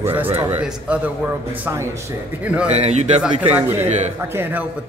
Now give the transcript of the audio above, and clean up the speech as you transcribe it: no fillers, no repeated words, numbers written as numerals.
Let's talk this otherworldly science shit, you know? And you definitely came with it, yeah. I can't help but